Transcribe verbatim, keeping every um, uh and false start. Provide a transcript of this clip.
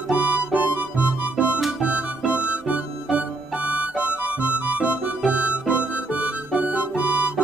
(no speech)